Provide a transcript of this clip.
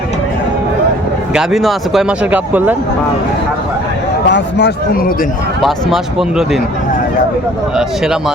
গাভিনও আছে। কয় মাসের গাব করলেন? 5 মাস 15 দিন। 5 মাস 15 দিন। সেরা।